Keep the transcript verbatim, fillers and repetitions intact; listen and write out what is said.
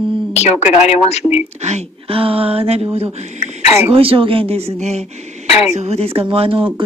記憶がありますね。はい。ああ、なるほど。はい。すごい証言ですね。はい。そうですか。もうあの、